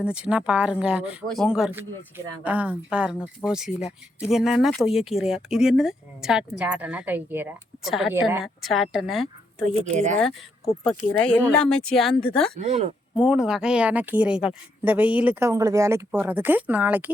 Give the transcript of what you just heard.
இருந்துச்சுன்னா பாருங்க. உங்க வச்சுக்கிறாங்க. பாருங்க போசியில். இது என்னன்னா தொய்யக்கீரையா? இது என்னது? சாட்டனை. சாட்டனை, தொய்க்கீரை, சாட்டனை, தொய்யக்கீரை, குப்பைக்கீரை எல்லாமே சேர்ந்து தான் மூணு வகையான கீரைகள். இந்த வெயிலுக்கு அவங்களை வேலைக்கு போகிறதுக்கு நாளைக்கு.